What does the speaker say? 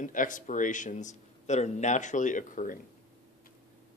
And expirations that are naturally occurring.